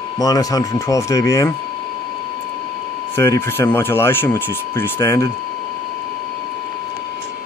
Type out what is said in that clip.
Minus 112 dBm, 30% modulation, which is pretty standard.